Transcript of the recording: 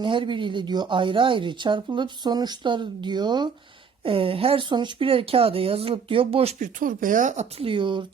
Her biriyle diyor ayrı ayrı çarpılıp sonuçları diyor her sonuç birer kağıda yazılıp diyor boş bir torbaya atılıyor.